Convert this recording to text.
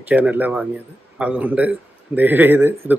ക്കാനല്ല വാങ്ങിയത്. അതുകൊണ്ട് ദയവേത് ഇത്.